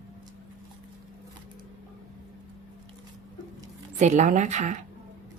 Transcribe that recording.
เสร็จแล้วนะคะ